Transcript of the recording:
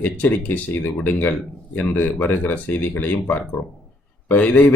எச்சரிக்கை செய்து விடுங்கள் என்று வருகிற செய்திகளையும் பார்க்கிறோம். இப்போ இதை